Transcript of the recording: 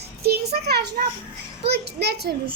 Finx'e karşı bu net ölür.